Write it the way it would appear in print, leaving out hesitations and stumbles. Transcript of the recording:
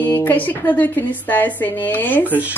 Kaşıkla dökün isterseniz. Kaşık.